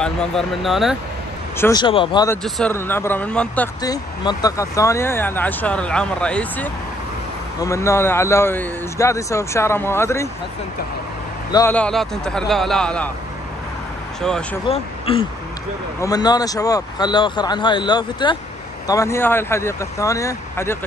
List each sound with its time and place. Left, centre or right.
0.0 s speech: centre
1.6 s speech: centre
2.4 s speech: centre
11.5 s speech: centre
14.2 s speech: centre
14.7 s speech: centre